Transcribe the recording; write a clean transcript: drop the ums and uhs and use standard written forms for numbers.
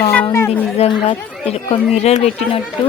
బాగుంది నిజంగా, ఒక మిర్రర్ పెట్టినట్టు.